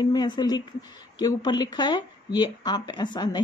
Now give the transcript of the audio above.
में ऐसे लिख के ऊपर लिखा है, ये आप ऐसा नहीं।